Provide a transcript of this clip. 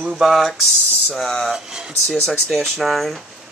Blue Box CSX-9.